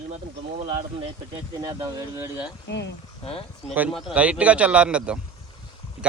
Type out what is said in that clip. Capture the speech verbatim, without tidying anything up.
మాత్రం గుమగుమలాడుతుంది, పెట్టేసి తినేద్దాం వేడి వేడిగా. స్మెల్ కొంచెం మాత్రం లైట్గా చల్లారనిద్దాం.